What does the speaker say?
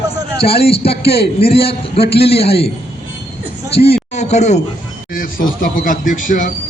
40% निर्यात घटलेली आहे. चीन कडू. संस्थापक अध्यक्ष.